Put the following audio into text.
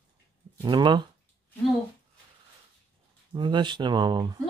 Нема? Ну, Ну, значить, нема, мам.